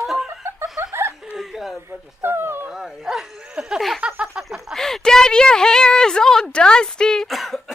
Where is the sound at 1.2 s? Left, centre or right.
Centre.